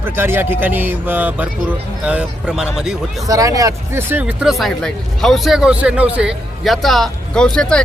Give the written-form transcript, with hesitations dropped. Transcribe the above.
प्रकार या ठिकाणी भरपूर प्रमाणामध्ये होतं. सरांनी अतिशय विस्तृत सांगितलंय. हौसे गौसे नवसे याचा गौसेचा.